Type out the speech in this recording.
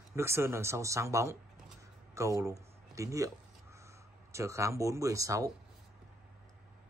Nước sơn đằng sau sáng bóng, cầu tín hiệu, trở kháng 416.